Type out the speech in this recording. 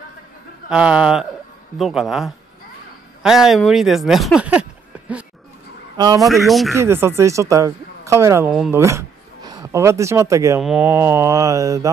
あー、どうかな。はいはい、無理ですね。あー、まだ 4K で撮影しとったカメラの温度が上がってしまったけど、もう、